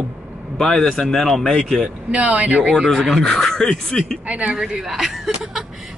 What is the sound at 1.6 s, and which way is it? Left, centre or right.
Speech, centre.